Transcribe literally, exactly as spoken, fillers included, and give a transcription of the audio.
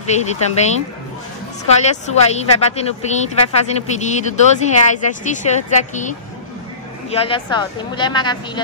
Verde também. Escolhe a sua aí, vai batendo print, vai fazendo pedido. doze reais as t-shirts aqui. E olha só, tem Mulher Maravilha.